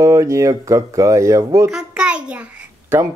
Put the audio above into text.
Какая? Вот. Какая?